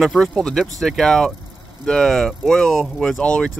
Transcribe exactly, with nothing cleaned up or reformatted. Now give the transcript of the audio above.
When I first pulled the dipstick out, the oil was all the way to